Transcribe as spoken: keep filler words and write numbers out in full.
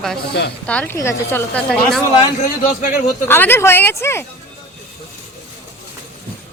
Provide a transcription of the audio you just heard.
বাস, তাহলে ঠিক আছে, চলো তাড়াতাড়ি নাও। লাইন দশ প্যাকেট ভরতে। আমাদের হয়ে গেছে।